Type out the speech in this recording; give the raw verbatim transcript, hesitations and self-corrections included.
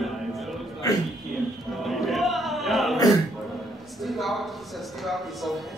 Steve Aoki said Steve Aoki is so handsome.